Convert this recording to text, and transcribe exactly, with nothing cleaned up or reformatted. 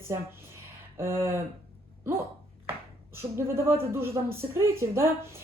Е, ну, щоб не видавати дуже там секретів, да?